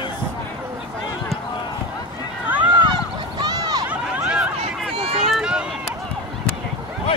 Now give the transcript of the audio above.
Go, Sam.